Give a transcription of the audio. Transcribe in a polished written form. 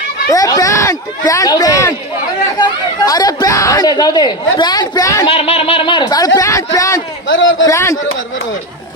ए, pant pant pant, अरे pant. जाऊ दे, जाऊ दे. Pant pant. मार मार मार मार. अरे pant pant pant.